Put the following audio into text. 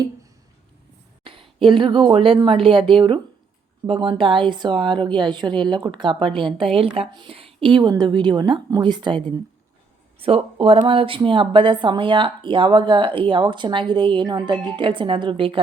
ಎಲ್ರಿಗೂ ಒಳ್ಳೇದು ಮಾಡಲಿ ಆ ದೇವರು, ಭಗವಂತ ಆಯುಸ್ಸು, ಆರೋಗ್ಯ, ಐಶ್ವರ್ಯ ಎಲ್ಲ ಕೊಟ್ಟು ಕಾಪಾಡಲಿ ಅಂತ ಹೇಳ್ತಾ ಈ ಒಂದು ವಿಡಿಯೋನ ಮುಗಿಸ್ತಾ ಇದ್ದೀನಿ. ಸೊ ವರಮಹಾಲಕ್ಷ್ಮಿ ಹಬ್ಬದ ಸಮಯ ಯಾವಾಗ ಯಾವಾಗ ಚೆನ್ನಾಗಿದೆ, ಏನು ಅಂತ ಡೀಟೇಲ್ಸ್ ಏನಾದರೂ ಬೇಕಾ.